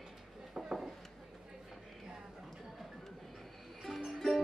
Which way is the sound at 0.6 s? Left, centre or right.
Centre.